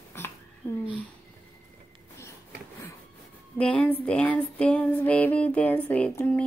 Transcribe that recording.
Dance, dance, dance, baby, dance with me.